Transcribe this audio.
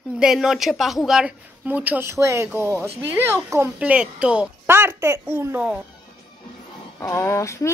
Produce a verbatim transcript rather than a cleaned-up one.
De noche para jugar muchos juegos. Video completo, parte uno. Oh,